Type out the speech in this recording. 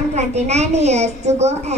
29 years to go.